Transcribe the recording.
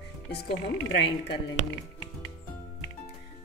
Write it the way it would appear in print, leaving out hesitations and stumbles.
इसको हम ग्राइंड कर लेंगे।